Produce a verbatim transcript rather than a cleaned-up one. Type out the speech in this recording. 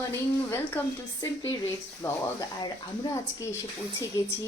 Morning, welcome to Simply Revs vlog. আর আমরা আজকে এসে পৌঁছে গেছি।